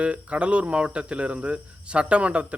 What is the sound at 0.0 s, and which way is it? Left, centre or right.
A man's voice, right.